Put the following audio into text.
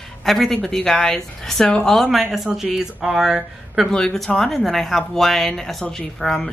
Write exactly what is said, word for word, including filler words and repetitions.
everything with you guys. So all of my S L Gs are from Louis Vuitton, and then I have one S L G from